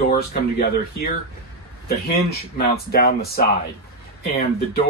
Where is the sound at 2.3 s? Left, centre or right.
Left.